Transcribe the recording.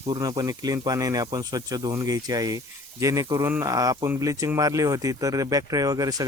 पूर्णपणे क्लीन पाण्याने आपण स्वच्छ धुवून घ्यायची आहे, जेणेकरून आपण ब्लिचिंग मारली होती तर बॅक्टेरिया वगैरे सगळं.